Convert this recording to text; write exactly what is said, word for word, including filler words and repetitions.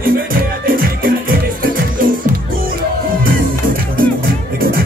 Menéate, chica, tienes tremendo culo.